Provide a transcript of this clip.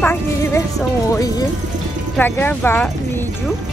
Parque de diversão hoje pra gravar vídeo.